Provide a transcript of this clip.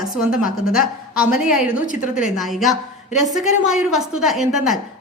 സ്വന്തമാക്കുന്നത്. അമലയായിരുന്നു ചിത്രത്തിലെ നായിക. രസകരമായൊരു വസ്തുത എന്തെന്നാൽ,